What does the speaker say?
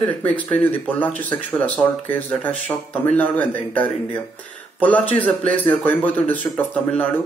Let me explain you the Pollachi sexual assault case that has shocked Tamil Nadu and the entire India. Pollachi is a place near Coimbatore district of Tamil Nadu.